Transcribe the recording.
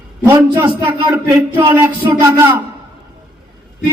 50 টাকার পেট্রোল 100 টাকা।